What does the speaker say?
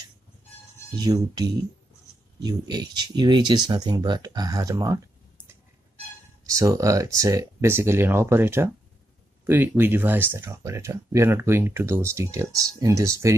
UD UH. UH is nothing but a Hadamard. So it's basically an operator. We devise that operator. We are not going into those details in this very